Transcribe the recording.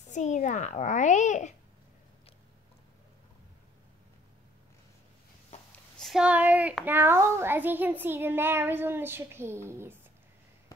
See that, right? So now, as you can see, the mayor is on the trapeze.